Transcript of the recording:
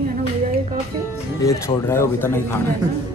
एक छोड़ रहा है, वो भी तो नहीं खाना।